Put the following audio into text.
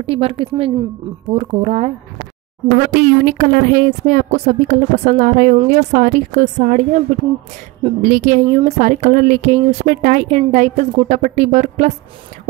Work इसमें work हो रहा है। बहुत ही यूनिक कलर है इसमें, आपको सभी कलर पसंद आ रहे होंगे। और सारी साड़ियाँ लेके आई हूँ मैं, सारे कलर लेके आई हूँ। उसमें tie and dye plus gota patti work plus।